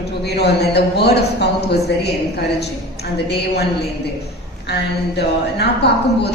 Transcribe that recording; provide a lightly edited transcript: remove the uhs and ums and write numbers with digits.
Tovino, and the word of mouth was very encouraging அந்த டே ஒன்லேருந்து. And நான் பார்க்கும்போது.